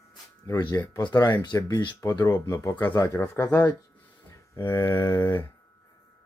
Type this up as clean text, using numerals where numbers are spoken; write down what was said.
Друзі, постараємося більш подробно показати, розказати.